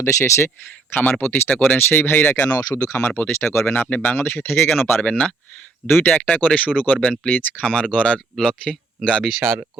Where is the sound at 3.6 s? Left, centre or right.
Left.